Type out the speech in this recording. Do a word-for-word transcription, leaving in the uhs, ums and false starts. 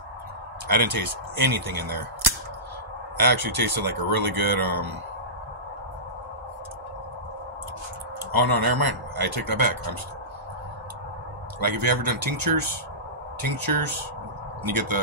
I didn't taste anything in there. I actually tasted like a really good, um... Oh no, never mind. I take that back. I'm like, if you ever done tinctures, tinctures, and you get the